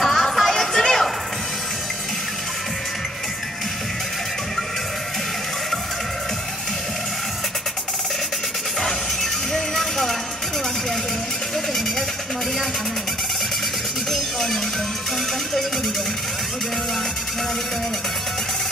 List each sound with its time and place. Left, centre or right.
0.0 s music: centre
8.8 s music: centre
14.1 s music: centre